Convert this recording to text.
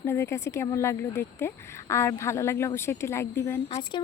আপনাদের কাছে কেমন লাগলো দেখতে, আর ভালো লাগলে অবশ্যই একটি লাইক দিবেন। আজকের।